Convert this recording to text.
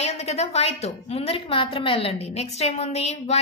ఉంది కదా, వైతో ముందరికి మాత్రమే వెళ్ళండి. నెక్స్ట్ ఏముంది?